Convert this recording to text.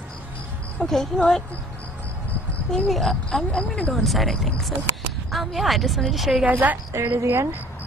Okay, you know what? Maybe I'm gonna go inside, I think. So, yeah, I just wanted to show you guys that. There it is again.